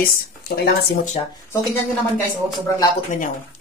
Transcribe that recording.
So, kailangan simot siya. So, tingnan nyo naman guys, oh, sobrang lapot na niya, oh.